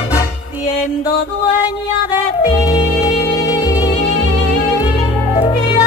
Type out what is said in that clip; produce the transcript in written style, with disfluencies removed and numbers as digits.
Siendo dueña de ti.